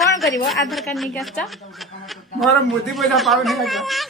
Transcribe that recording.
କଣ କରିବ? ଆଧାର କାର୍ଡ ନେଇକି ଆସିଛ? ମୋର ମୋଦି ପଇସା ପାଉନି ଆଜ୍ଞା।